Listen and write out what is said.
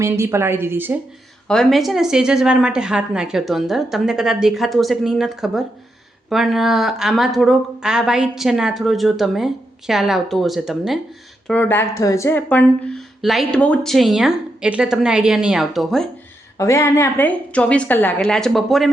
મહેંદી પલાળી દીધી છે. હવે મેં છે ને સેજ જ વાર માટે હાથ નાખ્યો હતો અંદર, તમને કદાચ દેખાતું હશે કે નહીં નથી ખબર, પણ આમાં થોડોક આ વ્હાઈટ છે ને આ થોડો જો તમે ખ્યાલ આવતો હશે તમને, થોડો ડાર્ક થયો છે, પણ લાઇટ બહુ જ છે અહીંયા એટલે તમને આઈડિયા નહીં આવતો હોય. હવે આને આપણે 24 કલાક, એટલે આજે બપોરે.